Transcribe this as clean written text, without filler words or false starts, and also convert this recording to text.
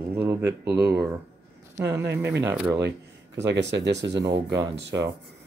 A little bit bluer. No, maybe not really, because like I said, this is an old gun, so.